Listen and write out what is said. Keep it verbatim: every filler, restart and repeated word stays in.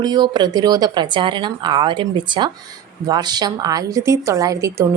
Polio പ്രതിരോധ പ്രചാരണം ആരംഭിച്ച വർഷം ആയിരത്തി തൊള്ളായിരത്തി തൊണ്ണൂറ്റി.